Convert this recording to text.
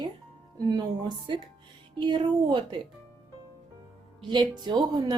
Носик і ротик. Для цього нам